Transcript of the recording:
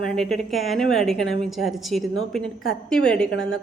വേണ്ടിയിട്ട് ഒരു ക്യാന് മേടിക്കണം വിചാരിച്ചിരുന്നു. പിന്നെ ഒരു കത്തി മേടിക്കണം എന്നൊക്കെ.